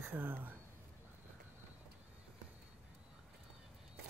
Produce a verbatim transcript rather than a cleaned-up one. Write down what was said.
Gaan.